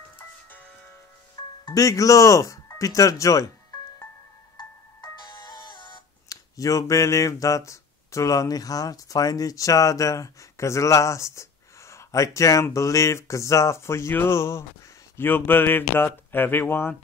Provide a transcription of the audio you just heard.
Big love, Peter Joy. You believe that two lonely hearts find each other, 'cause it lasts. I can't believe 'cause I for you. You believe that everyone.